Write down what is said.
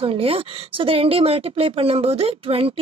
இல்லையா? ஸோ இதை ரெண்டையும் மல்டிப்ளை பண்ணும்போது 20.